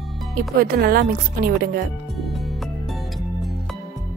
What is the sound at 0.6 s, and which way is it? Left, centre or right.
Speech, right.